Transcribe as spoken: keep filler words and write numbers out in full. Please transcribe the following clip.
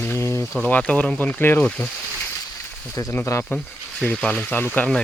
आणि थोडं वातावरण पण क्लिअर होतं. त्याच्यानंतर आपण शेळीपालन चालू करणार.